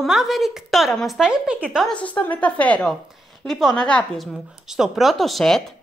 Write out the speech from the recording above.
Ο Maverick τώρα μας τα είπε και τώρα σας τα μεταφέρω. Λοιπόν, αγάπηες μου, στο πρώτο σετ.